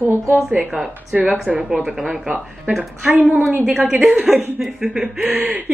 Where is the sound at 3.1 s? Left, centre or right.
Right.